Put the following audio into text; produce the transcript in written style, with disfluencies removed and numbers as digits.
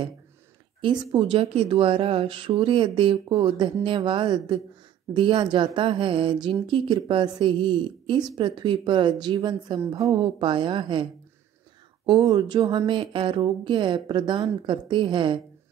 इस पूजा के द्वारा सूर्य देव को धन्यवाद दिया जाता है, जिनकी कृपा से ही इस पृथ्वी पर जीवन संभव हो पाया है और जो हमें आरोग्य प्रदान करते हैं।